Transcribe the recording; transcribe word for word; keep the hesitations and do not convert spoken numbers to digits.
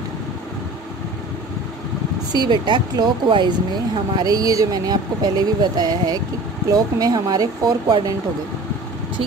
सी बेटा, क्लॉकवाइज में हमारे ये जो मैंने आपको पहले भी बताया है कि क्लॉक में हमारे फोर क्वाड्रेंट हो गए, ठीक।